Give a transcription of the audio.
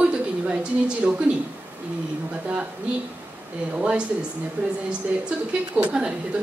い時には1日6人の方にお会いしてですね、プレゼンして、ちょっと結構かなりヘト。